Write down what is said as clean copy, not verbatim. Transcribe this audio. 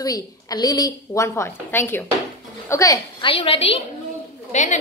3. And Lily, 1 point. Thank you. Okay, are you ready? Ben and